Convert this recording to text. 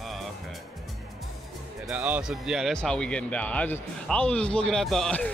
Oh, okay. Yeah, that's how we getting down. I was just looking at the.